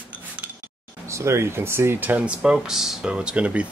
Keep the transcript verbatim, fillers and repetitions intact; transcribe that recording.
So there you can see ten spokes. So it's gonna be